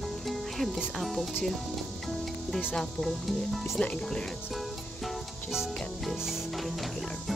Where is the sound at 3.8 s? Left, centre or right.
Left.